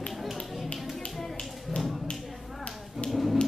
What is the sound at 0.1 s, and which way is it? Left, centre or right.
Music, centre.